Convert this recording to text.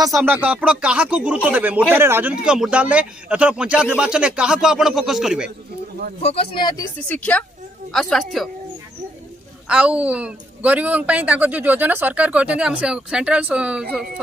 ସାମ୍ନାକୁ, ଆପଣ କାହାକୁ ଗୁରୁତ୍ୱ ଦେବେ? ମୁଦ୍ଦାରେ ରାଜନୈତିକ ମୁଦ୍ଦାରେ ଏଥର ପଞ୍ଚାୟତ ନିର୍ବାଚନରେ କାହାକୁ ଆପଣ ଫୋକସ୍ କରିବେ? ଫୋକସ୍ ନିହାତି ଶିକ୍ଷା ଆଉ ସ୍ୱାସ୍ଥ୍ୟ ଆଉ ଗରିବଙ୍କ ପାଇଁ ତାଙ୍କର ଯୋଉ ଯୋଜନା ସରକାର କରିଛନ୍ତି, ଆମ ସେଣ୍ଟ୍ରାଲ।